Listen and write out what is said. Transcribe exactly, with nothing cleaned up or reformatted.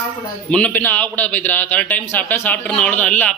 முன்ன பின்ன ஆகக்கூடாது பவித்ரா. கரெக்ட் டைம் சாப்பிட்டா சாப்பிட்றணும், அவ்வளோதான். இல்லை.